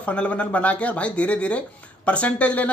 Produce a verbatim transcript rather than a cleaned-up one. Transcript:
Funnel वनल बना के और भाई धीरे धीरे परसेंटेज लेना।